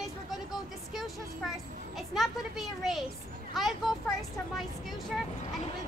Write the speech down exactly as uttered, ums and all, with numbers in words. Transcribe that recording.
We're going to go with the scooters first. It's not going to be a race. I'll go first on my scooter and it will